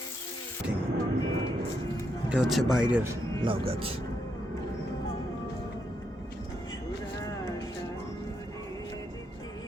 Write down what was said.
এটা হচ্ছে বাইরের লাউ গাছ।